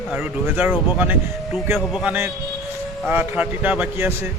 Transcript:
আৰু 2000 হ'বৰ কাৰণে, 2K হ'বৰ কাৰণে 30টা বাকী আছে।